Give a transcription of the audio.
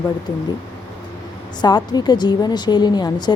బడుతుంది. సాత్విక జీవనశైలిని.